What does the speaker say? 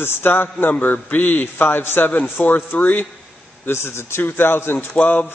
Stock number B5743. This is a 2012